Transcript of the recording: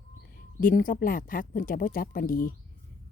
ดินกับรากผักเพิ่นจะบ่จับกันดี